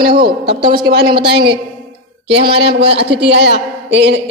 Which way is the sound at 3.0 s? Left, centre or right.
Right.